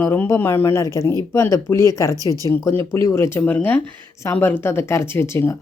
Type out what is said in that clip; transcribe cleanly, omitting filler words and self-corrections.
ரொம்ப மழை அரைக்காதுங்க. இப்போ அந்த புளியை கரைச்சி வச்சுங்க. கொஞ்சம் புளி ஊற வச்சோம் பாருங்க, சாம்பாருக்கு தான் அதை கரைச்சி வச்சுங்க.